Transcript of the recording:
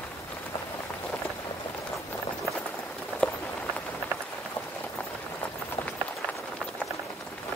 (no speech)